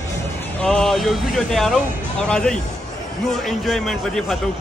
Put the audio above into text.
یو ویډیو تیارو او راځئ نور انجوایمنټ په دې خواته.